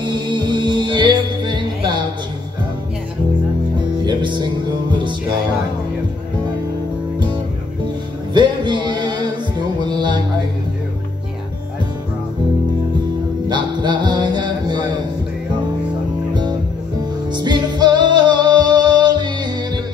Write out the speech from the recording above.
Everything about you, every single little scar. There is no one like you, not that I have met. It's beautiful.